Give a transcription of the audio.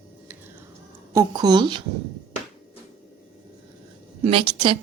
Okul, mektep.